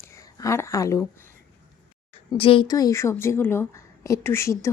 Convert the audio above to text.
আর আলু। যেহেতু এই সবজিগুলো একটু সিদ্ধ।